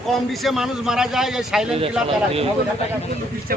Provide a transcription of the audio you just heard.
কম বিষে মানুষ মারা যায় এই সাইলেন্ট কিলার।